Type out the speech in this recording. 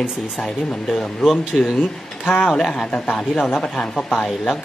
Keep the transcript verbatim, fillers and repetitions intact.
สีใสได้เหมือนเดิม รวมถึงข้าวและอาหารต่างๆ ที่เรารับประทานเข้าไปแล้ว